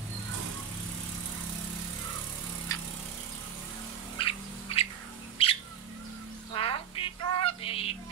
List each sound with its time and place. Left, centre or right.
4.2 s frog: centre
5.4 s bird: centre
6.5 s a sound: centre